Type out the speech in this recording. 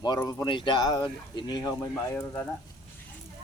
Moro mo po na isda, inihaw may maayo na.